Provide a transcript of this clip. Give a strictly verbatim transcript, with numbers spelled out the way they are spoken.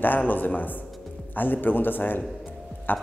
A los demás. Hazle preguntas a él.